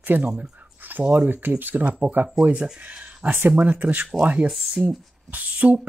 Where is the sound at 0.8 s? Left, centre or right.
Right.